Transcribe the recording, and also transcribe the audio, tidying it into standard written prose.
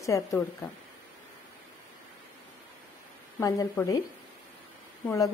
ചേർത്ത് കൊടുക്കാം. മഞ്ഞൾപ്പൊടി, മുളക്.